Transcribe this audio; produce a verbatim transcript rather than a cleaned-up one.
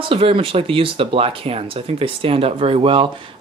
Also very much like the use of the black hands. I think they stand out very well.